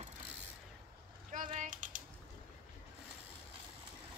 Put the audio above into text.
Driving.